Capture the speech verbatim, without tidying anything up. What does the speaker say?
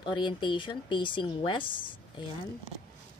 Orientation, facing west. Ayan.